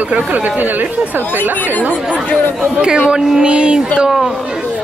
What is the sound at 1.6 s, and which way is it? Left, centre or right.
Speech, left.